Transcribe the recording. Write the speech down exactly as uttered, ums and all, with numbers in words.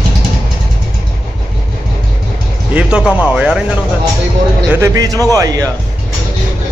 ये तो कम आओ यार इंजन में, ये तो बीच में को आई है।